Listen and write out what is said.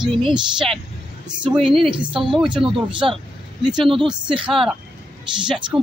المسلمين، الشعب الزوينين اللي تيصلوا وتنوضوا الفجر، اللي تنوضوا الاستخارة. شجعتكم.